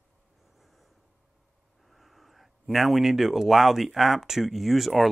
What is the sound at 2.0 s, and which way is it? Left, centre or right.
Speech, centre.